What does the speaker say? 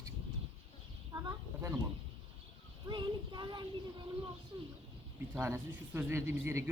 Baba. Efendim oğlum. Bu eniklerden biri benim olsun mu? Bir tanesi şu söz verdiğimiz yere.